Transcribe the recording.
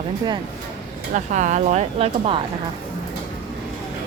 เพื่อนๆ ราคา100กว่าบาทนะคะ